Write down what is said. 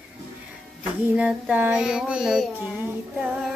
Di na tayo nagkita.